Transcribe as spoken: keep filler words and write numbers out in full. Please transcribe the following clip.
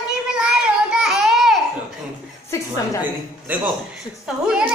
Six समझा। देखो।